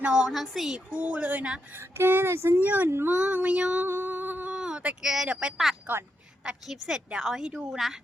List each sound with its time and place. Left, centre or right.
0.0 s a woman's voice: centre
0.9 s speech: right
2.0 s a sound: right
2.3 s speech: right
2.6 s speech: right
3.8 s a sound: right
4.5 s a sound: centre
5.0 s a woman's voice: centre
5.9 s speech: right
6.7 s a woman's voice: centre